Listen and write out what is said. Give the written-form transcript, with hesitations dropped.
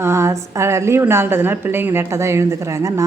Leave நாள்ன்றதுனால பிள்ளைங்க லேட்டாக தான் எழுந்துக்கிறாங்க. நான்.